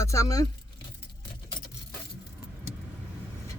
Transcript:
Wracamy.